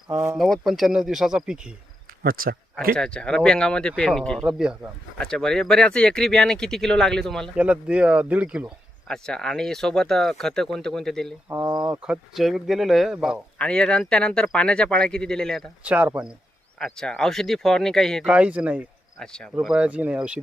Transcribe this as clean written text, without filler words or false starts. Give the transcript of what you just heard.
90-95 दिवसाचा पीक हे. अच्छा, रब्बी हंगामामध्ये पेरणी केली. रब्बी हंगाम. अच्छा, बरं बरं. याचं एकरी बियाणे किती किलो लागले तुम्हाला? याला 1.5 किलो. अच्छा, आणि सोबत खतं कोणते कोणते दिले? खत जैविक दिलेलं आहे. आणि त्यानंतर पाण्याच्या पाळ्या किती दिलेल्या आता? चार पाणी. अच्छा, औषधी फवारणी काही हे ते? काहीच नाही. अच्छा, बरं. रुपयाची नाही औषधी.